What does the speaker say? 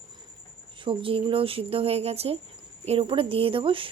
সবজিগুলোও সিদ্ধ হয়ে গেছে। এর উপরে দিয়ে দেবো।